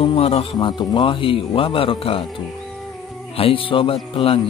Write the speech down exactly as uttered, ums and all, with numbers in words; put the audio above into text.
Warahmatullahi wabarakatuh. Hai Sobat Pelangi.